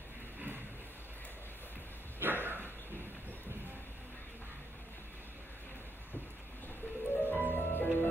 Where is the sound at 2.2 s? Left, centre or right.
Right.